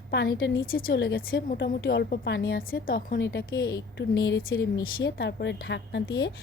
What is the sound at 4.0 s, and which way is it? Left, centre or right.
A woman's voice, left.